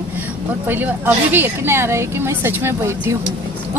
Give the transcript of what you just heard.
और पहली बार अभी भी यकीन नहीं आ रहा है कि मैं सच में बैठी हूँ।